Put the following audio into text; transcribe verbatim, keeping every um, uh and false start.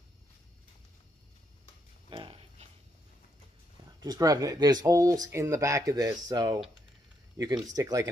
Just grab it. There's holes in the back of this, so you can stick like an